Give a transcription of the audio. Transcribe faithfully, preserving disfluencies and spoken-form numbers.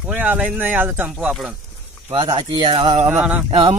કોઈ હાલે એમ નહીં હાલે ચંપુ આપણને. વાત સાચી યાર.